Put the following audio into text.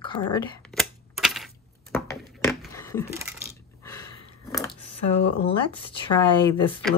Card. So let's try this.